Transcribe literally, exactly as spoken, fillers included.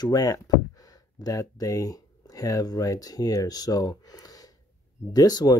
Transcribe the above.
Strap that they have right here. So this one.